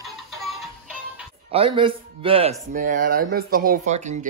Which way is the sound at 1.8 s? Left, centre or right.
Centre.